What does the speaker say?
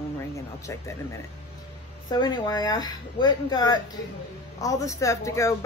Ringing. I'll check that in a minute. So anyway, I went and got all the stuff to go.